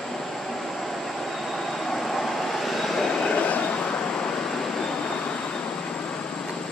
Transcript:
(no speech)